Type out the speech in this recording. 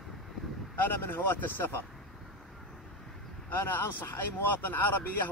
أنا من هواة السفر، أنا أنصح أي مواطن عربي.